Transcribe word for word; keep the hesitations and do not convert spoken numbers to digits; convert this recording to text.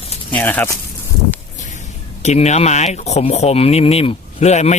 เนี่ยนะครับ กินเนื้อไม้คมๆ นิ่มๆ เลื่อยไม่